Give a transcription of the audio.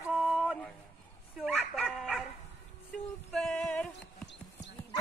Von. Super, super.